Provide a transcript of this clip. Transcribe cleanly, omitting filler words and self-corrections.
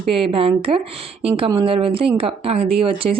Bank. ఇంకా ముందర వెళ్తే ఇంకా అది వచ్చేసి.